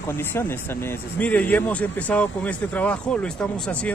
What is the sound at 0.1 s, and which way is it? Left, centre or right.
A man's voice, centre.